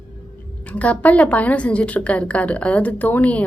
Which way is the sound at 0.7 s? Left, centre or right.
Centre.